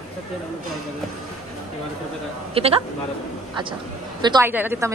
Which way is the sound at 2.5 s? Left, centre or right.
Centre.